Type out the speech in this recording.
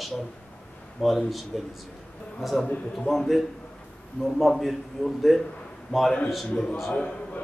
Mahallenin içinde geziyor. Mesela bu otoban değil, normal bir yol değil, mahallenin içinde geziyor.